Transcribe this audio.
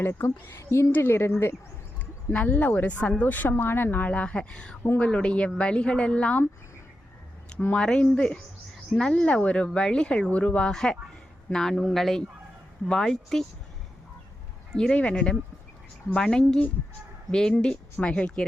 இன்றிலிருந்து நல்ல ஒரு சந்தோஷமான நாளாக, உங்களுடைய வழிகளெல்லாம் மறைந்து நல்ல ஒரு வழிகள் உருவாக நான் உங்களை வாழ்த்தி இறைவனிடம் வணங்கி வேண்டி மகிழ்கிறேன்.